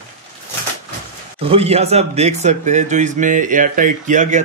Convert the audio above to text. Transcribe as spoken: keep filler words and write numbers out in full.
तो यहाँ से आप देख सकते हैं जो इसमें एयर टाइट किया गया।